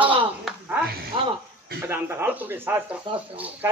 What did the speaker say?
ஆமா, அது அந்த காலத்துடைய சாஸ்திரம்.